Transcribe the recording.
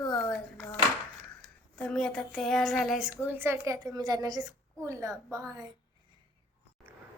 तर मी आता तयार झाला आहे स्कूलसाठी. आता मी जाणार आहे स्कूलला. बाय.